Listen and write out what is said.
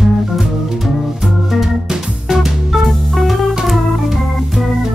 (no speech)